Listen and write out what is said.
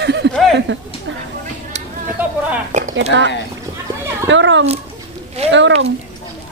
Hei. Ketok ora? Ketok. Urung. Urung.